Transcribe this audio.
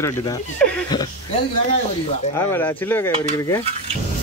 வேண்டியதான். எதுக்கு வெங்காயம் உரிக்குவா? ஆமாடா, சின்ன வெங்காயம் உரிக்கிறதுக்கு.